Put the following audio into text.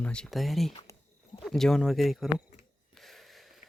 जेवणाची तयारी, जेवण वगैरे करू.